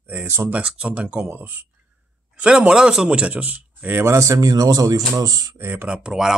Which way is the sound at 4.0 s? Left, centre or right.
Right.